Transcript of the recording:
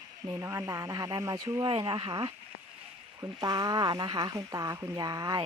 นี่น้องอันดานะคะ ได้มาช่วยนะคะ คุณตานะคะ คุณตาคุณยาย